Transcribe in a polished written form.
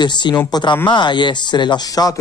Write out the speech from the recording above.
Non potrà mai essere lasciato.